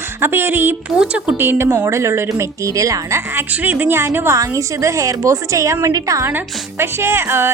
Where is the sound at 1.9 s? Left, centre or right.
Right.